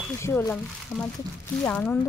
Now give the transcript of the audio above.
খুশি হলাম, আমার যে কী আনন্দ।